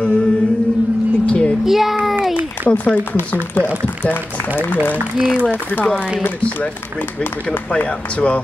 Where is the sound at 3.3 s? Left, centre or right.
Left.